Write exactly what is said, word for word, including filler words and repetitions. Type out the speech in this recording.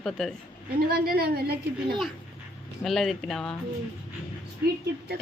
పోతుంది. ఎందుకంటే నేను మెల్లగా తిప్పిన. మెల్లగా తిప్పినావా? స్పీడ్ తిప్పితే.